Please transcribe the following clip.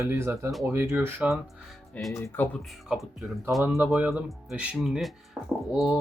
Zaten o veriyor şu an. Kaput diyorum. Tavanını da boyadım ve şimdi o